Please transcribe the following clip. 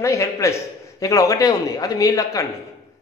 Helpless. ఇక్కడ ఒకటే ఉంది, అది మీ లక్ అండి.